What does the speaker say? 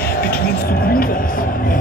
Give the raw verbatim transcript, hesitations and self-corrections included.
Between Sugriva's.